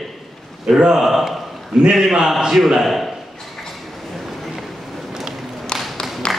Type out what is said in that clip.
र निलिमाज्यूलाई।